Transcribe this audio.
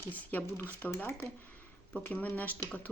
Я буду вставляти, поки ми не штукатуримо.